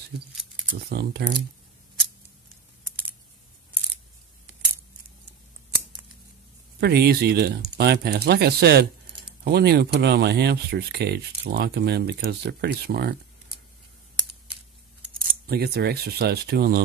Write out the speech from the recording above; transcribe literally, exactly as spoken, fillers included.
See the thumb turning? Pretty easy to bypass. Like I said, I wouldn't even put it on my hamster's cage to lock them in because they're pretty smart. They get their exercise too on those.